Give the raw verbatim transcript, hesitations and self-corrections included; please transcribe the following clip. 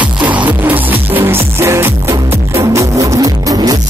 З тобою зійшлися, мов.